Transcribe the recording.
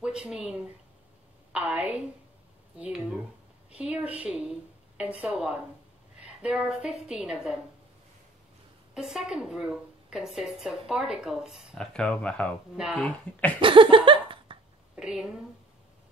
Which mean I, you, he or she, and so on. There are 15 of them. The second group consists of particles Akau mahau na, pa, rin,